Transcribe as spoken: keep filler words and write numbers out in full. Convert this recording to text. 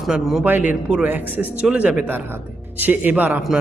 আপনার মোবাইলের পুরো অ্যাক্সেস চলে যাবে তার হাতে। সে এবার আপনার।